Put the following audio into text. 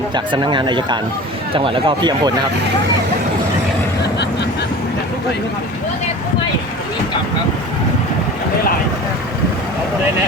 จากสำนักงานอัยการจังหวัดแล้วก็พี่อำพลนะครับ รีบกลับครับ ได้หลาย ได้แน่